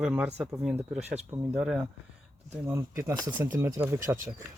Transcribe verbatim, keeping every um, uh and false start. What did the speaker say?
Marca powinien dopiero siać pomidory, a tutaj mam piętnastocentymetrowy krzaczek.